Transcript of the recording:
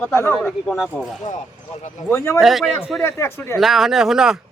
কি কোনা কবা? বোন জামাই তো কয় 100 টাকা, 100 টাকা। না, হনে শুনো।